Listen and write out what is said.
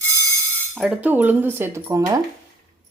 அடுத்து உளுந்து சேர்த்துக்கோங்க.